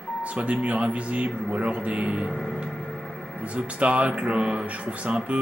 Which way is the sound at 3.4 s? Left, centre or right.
Right.